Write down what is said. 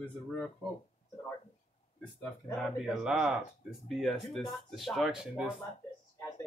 Is a real quote. This stuff cannot be allowed. This BS, this destruction, this.